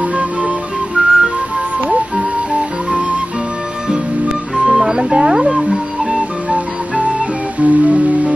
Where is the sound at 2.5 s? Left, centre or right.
Right.